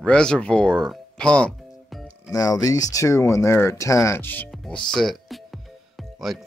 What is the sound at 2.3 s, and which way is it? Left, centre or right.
Speech, left.